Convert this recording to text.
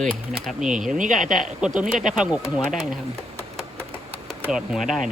ยนะครับ นี่ตรงนี้ก็อาจจะกดตรงนี้ก็จะผงกหัวได้นะครับ ตอดหัวได้